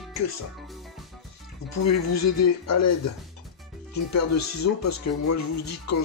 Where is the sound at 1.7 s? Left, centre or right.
Left.